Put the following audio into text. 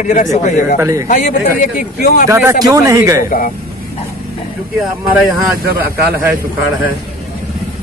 हाँ, ये बताइए कि क्यों दादा क्यों नहीं गए? क्योंकि हमारा यहाँ इधर अकाल है, सुखाड़ है।